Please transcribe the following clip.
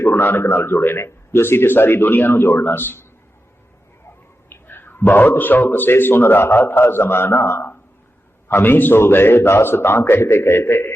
गुरु नानक नाल जुड़े ने, जो असी ते सारी दुनिया नूं जोड़ना सी। बहुत शौक से सुन रहा था जमाना, हम ही सो गए दास्तां कहते कहते।